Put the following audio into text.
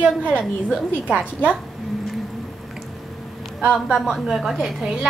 Hay là nghỉ dưỡng gì cả chị nhé. Và mọi người có thể thấy là.